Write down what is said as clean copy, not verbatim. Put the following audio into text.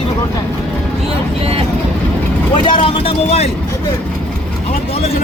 ওইটা আর আমারটা মোবাইল আমার দলের।